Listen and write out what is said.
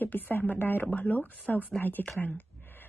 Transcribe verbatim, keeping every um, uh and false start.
ជាពិសេសម្ដាយរបស់លោកសោកស្ដាយជាខ្លាំង។